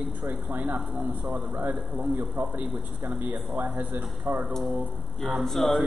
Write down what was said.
Big tree clean up along the side of the road, along your property, which is going to be a fire hazard corridor. Yeah, so.